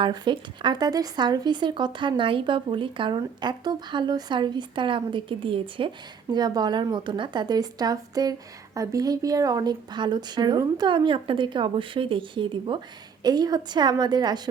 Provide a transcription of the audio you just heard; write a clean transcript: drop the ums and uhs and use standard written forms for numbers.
Perfect. আর তাদের সার্ভিসের কথা নাই বা বলি, কারণ এত ভালো সার্ভিস তারা আমাদেরকে দিয়েছে যা বলার মতো না। তাদের স্টাফদের বিহেভিয়ার অনেক ভালো ছিল। রুম তো আমি আপনাদেরকে অবশ্যই দেখিয়ে দিব। এই হচ্ছে আমাদের আসলে।